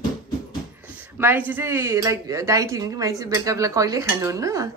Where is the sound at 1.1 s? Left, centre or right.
Centre.